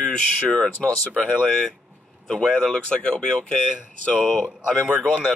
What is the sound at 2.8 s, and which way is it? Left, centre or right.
Speech, centre.